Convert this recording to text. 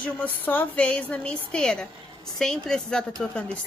De uma só vez na minha esteira, sem precisar tá trocando.